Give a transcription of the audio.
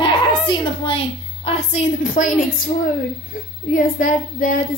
I seen the plane. I seen the plane explode. Yes, that is.